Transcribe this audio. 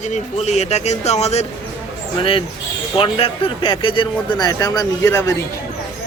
জিনিস বলি, এটা কিন্তু আমাদের মানে কন্ডাক্টর প্যাকেজের মধ্যে না, এটা আমরা নিজেরা বেরিয়েছি।